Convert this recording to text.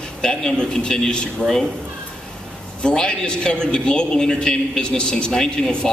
That number continues to grow. Variety has covered the global entertainment business since 1905.